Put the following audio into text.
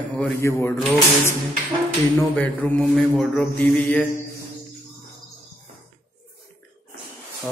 और ये वार्डरोब है, इसमें तीनों बेडरूमों में वार्डरोब दी हुई है।